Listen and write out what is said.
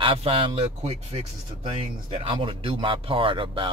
I find little quick fixes to things that I'm going to do my part about.